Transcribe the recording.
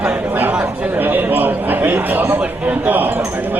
ครับทีนี้พอปีที่สองผมก็